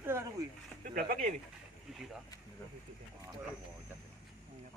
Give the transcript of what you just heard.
Kuwi. Berapa ki, Wi? Iki ta.